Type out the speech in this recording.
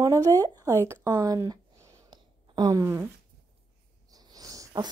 One of it, like on a